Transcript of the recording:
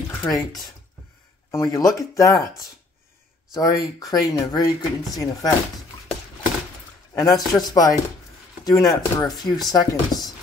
Create. And when you look at that, it's already creating a very good, interesting effect. And that's just by doing that for a few seconds.